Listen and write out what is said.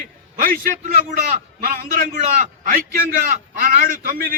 భవిష్యత్తులో కూడా మనం అందరం కూడా ఐక్యంగా ఆనాడు 9